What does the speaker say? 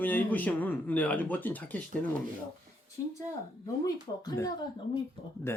그냥 입으시면 네, 아주 멋진 자켓이 되는 겁니다. 진짜 너무 이뻐. 컬러가 너무 이뻐. 네.